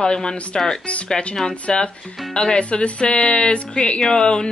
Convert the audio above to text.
Probably want to start scratching on stuff. Okay, so this is create your own.